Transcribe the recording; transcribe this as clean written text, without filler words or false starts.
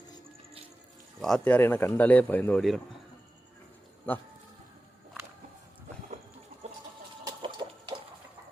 வாத்து யாரும் என்ன கண்டாலே பயந்து ஓடிடும்.